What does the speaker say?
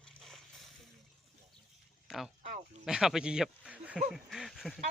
เอา เอา ไม่เอาไปเหยียบ